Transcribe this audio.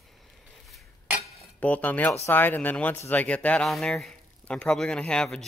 Bolt on the outside, and then once as I get that on there, I'm probably going to have a